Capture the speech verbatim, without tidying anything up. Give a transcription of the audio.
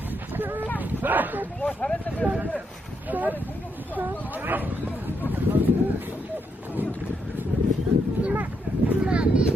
어, 잘했어, 그래, 그래. 잘해, 공격.